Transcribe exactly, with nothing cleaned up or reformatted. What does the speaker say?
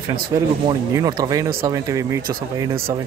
Friends, very good morning. ನೀವು ನೋಡ್ತಾರೆ Venu seven T V, meet Venu seven.